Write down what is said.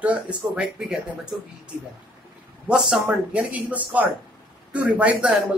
इसको वेट भी कहते हैं बच्चों, VET, vet, was summoned, यानी कि he was called to revive the animal.